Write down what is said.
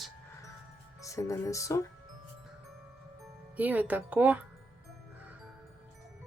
Все нанесу. І отако.